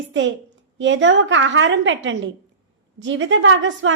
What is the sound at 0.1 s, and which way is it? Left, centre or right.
A woman's voice, right.